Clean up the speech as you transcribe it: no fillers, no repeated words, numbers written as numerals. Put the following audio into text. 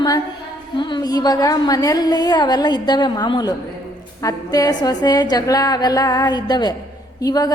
ಇವಾಗ ಮನೆಯಲ್ಲಿ ಅವೆಲ್ಲ ಇದ್ದಾವೆ ಮಾಮೂಲು, ಅತ್ತೆ ಸೊಸೆ ಜಗಳ ಅವೆಲ್ಲ ಇದ್ದಾವೆ ಇವಾಗ.